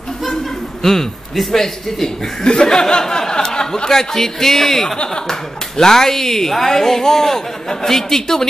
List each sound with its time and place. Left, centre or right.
0.8 s speech: centre
1.3 s a man's voice: centre
2.4 s speech: left
4.9 s speech: left
5.2 s speech: centre